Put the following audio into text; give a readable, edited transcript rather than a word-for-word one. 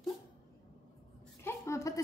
Okay, I'm gonna put this